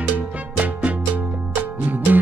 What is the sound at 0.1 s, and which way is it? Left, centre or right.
Music, right.